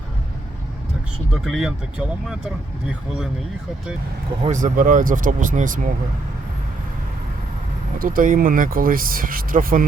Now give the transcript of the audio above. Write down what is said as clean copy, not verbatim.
Так що до клієнта кілометр, 2 хвилини їхати. Когось забирають з автобусної смуги. А тут і мене колись штрафанули.